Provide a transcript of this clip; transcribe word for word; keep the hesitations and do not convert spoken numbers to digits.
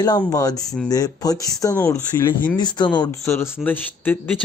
Jhelum Vadisi'nde Pakistan ordusu ile Hindistan ordusu arasında şiddetli.